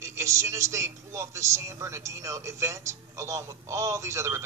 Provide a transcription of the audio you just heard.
As soon as they pull off this San Bernardino event, along with all these other events,